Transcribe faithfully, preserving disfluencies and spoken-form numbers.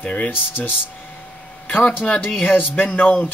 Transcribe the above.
There. It's just Content I D has been known.